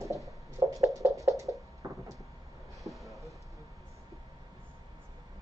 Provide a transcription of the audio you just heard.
(no speech)